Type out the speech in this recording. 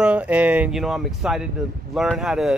And you know, I'm excited to learn how to